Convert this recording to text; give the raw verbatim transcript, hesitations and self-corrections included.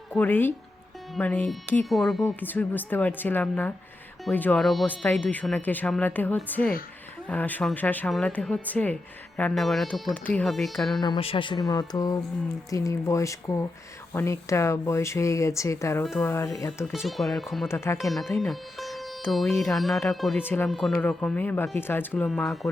করেই মানে কি করব কিছুই বুঝতে পারছিলাম না। ওই জ্বর অবস্থায় দুই সোনাকে সামলাতে হচ্ছে, সংসার সামলাতে হচ্ছে, রান্নাবাড়া তো করতেই হবে, কারণ আমার শাশুড়ি মা তো তিনি বয়স্ক, অনেকটা বয়স হয়ে গেছে, তারাও তো আর এত কিছু করার ক্ষমতা থাকে না, তাই না? তো ওই রান্নাটা করেছিলাম কোনো রকমে, বাকি কাজগুলো মা করে।